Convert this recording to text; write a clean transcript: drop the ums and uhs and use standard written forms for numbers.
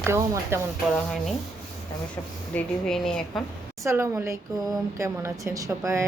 এটাও আমার তেমন পরা হয়নি। আমি সব রেডি হয়ে নিই এখন। আসসালামু আলাইকুম, কেমন আছেন সবাই?